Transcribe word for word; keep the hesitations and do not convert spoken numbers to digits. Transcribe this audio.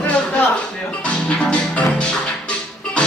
(no speech)